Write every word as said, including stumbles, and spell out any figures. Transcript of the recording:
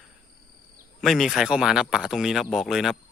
ไม่มีใครเข้ามานะป่าตรงนี้นะบอกเลยนะ